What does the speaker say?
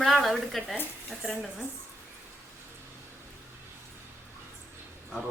നമ്മൾ അളവെടുക്കട്ടെ, എത്ര ഉണ്ടെന്ന്.